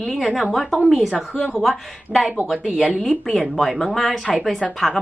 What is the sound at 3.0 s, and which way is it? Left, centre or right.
Speech, centre.